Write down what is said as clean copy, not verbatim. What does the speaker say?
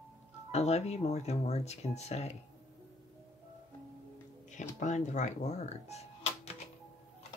I love you more than words can say. Can't find the right words.